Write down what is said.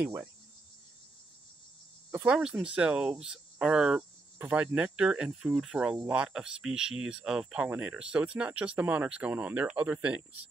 Anyway, the flowers themselves provide nectar and food for a lot of species of pollinators. So it's not just the monarchs going on, there are other things.